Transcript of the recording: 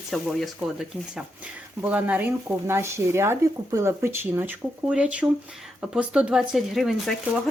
Обов'язково до кінця. Була на ринку в нашій рябі, купила печіночку курячу по 120 гривень за кілограм.